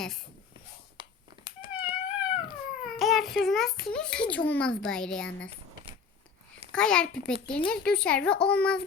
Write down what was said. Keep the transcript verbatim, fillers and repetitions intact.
Eğer sürmezseniz hiç olmaz bayrağınız. Kayar pipetleriniz düşer ve olmaz.